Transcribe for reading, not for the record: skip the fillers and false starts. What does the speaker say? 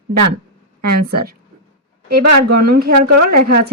ডান, answer. এবার গণন খেয়াল করো, লেখা আছে।